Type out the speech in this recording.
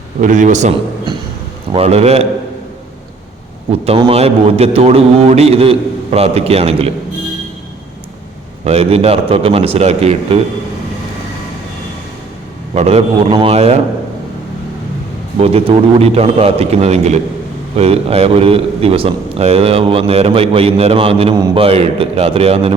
ഒരു ദിവസം വളരെ ഉത്തമമായ ബോധ്യത്തോടു കൂടി ഇത് പ്രാർത്ഥിക്കുകയാണെങ്കിൽ, അതായത് ഇതിന്റെ അർത്ഥമൊക്കെ മനസ്സിലാക്കിയിട്ട് വളരെ പൂർണ്ണമായ ബോധ്യത്തോടു കൂടിയിട്ടാണ് പ്രാർത്ഥിക്കുന്നതെങ്കിൽ ഒരു ദിവസം, അതായത് നേരം വൈകുന്നേരമാകുന്നതിന് മുമ്പായിട്ട്, രാത്രിയാകുന്നതിന്.